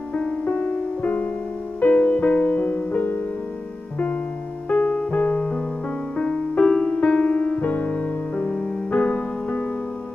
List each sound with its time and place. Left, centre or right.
0.1 s music: left
4.7 s music: left
5.1 s music: left